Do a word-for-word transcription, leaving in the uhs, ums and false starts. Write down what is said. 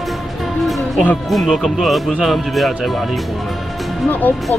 我係估唔到咁多人，本身諗住俾阿仔玩呢個嘅。唔係我我。